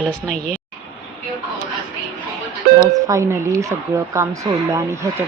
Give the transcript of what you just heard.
नाही आहे. तर आज फायनली सगळं काम सोडलं आणि ह्याच्या.